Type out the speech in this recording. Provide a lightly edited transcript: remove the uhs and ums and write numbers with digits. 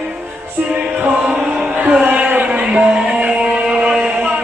ฉันคงใครไหม